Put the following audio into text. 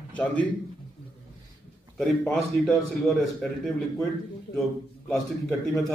चांदी, करीब 5 litre silver additive liquid जो प्लास्टिक की कट्टी में था।